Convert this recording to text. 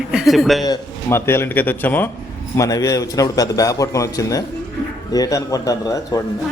ఇప్పుడే మా అత్తయ్య ఇంటికి అయితే వచ్చాము. మా నవ్య వచ్చినప్పుడు పెద్ద బ్యాగ్ పట్టుకొని వచ్చింది. ఏటనుకుంటాను రా చూడండి.